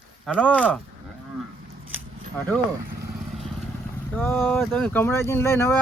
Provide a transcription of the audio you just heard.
Hello હાડુ, તો તમે કમળાજીને લઈને હવે.